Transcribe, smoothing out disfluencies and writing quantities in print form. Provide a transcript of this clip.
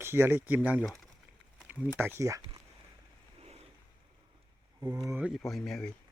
เคลียร์เลยกิมอย่างเดียว มีตาเคลียร์ โอ้ยอีพ่อให้แม่เอ้ย